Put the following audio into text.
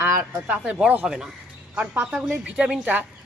আর তাড়াতাড়ি বড় হবে না, কারণ পাতাগুলোর ভিটামিনটা।